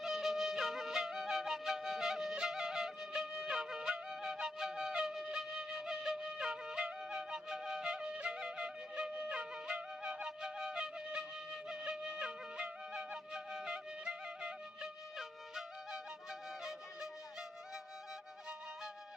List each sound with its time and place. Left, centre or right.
0.0 s music: centre; by 9.8 s right
10.2 s music: centre